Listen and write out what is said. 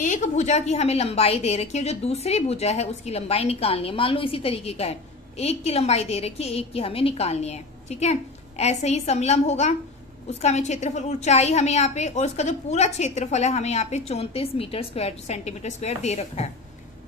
एक भुजा की हमें लंबाई दे रखी है, जो दूसरी भुजा है उसकी लंबाई निकालनी है। मान लो इसी तरीके का है, एक की लंबाई दे रखी है, एक की हमें निकालनी है, ठीक है। ऐसे ही समलंब होगा, उसका हमें क्षेत्रफल, ऊंचाई हमें यहाँ पे, और उसका जो पूरा क्षेत्रफल है हमें यहाँ पे 34 metre square centimetre square दे रखा है।